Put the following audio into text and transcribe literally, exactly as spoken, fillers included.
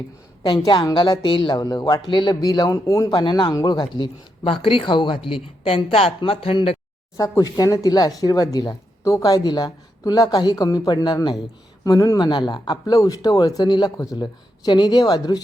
त्यांच्या अंगाला तेल लावलं, वाटलेलं बी लावून ऊन पाण्यानं आंघोळ घातली, भाकरी खाऊ घातली, त्यांचा आत्मा थंड. असा कुष्ट्यानं तिला आशीर्वाद दिला. तो काय दिला? तुला काही कमी पडणार नाही म्हणून म्हणाला. आपलं उष्ट वळचणीला खोचलं. शनिदेव अदृश्य.